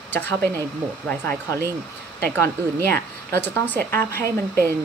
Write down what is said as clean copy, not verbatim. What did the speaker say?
จะเข้าไปในโหมด Wi-Fi calling แต่ก่อนอื่นเนี่ย เราจะต้อง set up ให้มันเป็น